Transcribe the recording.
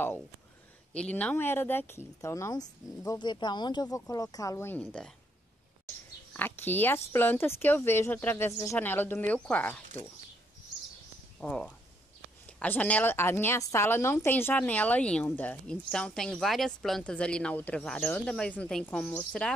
Ele não era daqui, então não vou ver para onde eu vou colocá-lo ainda. Aqui as plantas que eu vejo através da janela do meu quarto. Ó. A janela, a minha sala não tem janela ainda. Então tem várias plantas ali na outra varanda, mas não tem como mostrar.